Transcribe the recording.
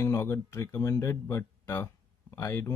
Nougat recommended, but I don't.